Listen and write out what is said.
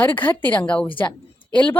হর ঘর তিরঙ্গা অভিযান। এলবা।